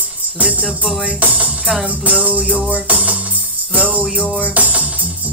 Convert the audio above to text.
Little boy, come blow your, blow your.